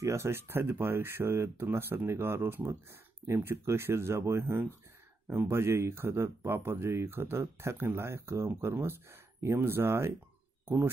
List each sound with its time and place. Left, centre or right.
0.0 s speech: right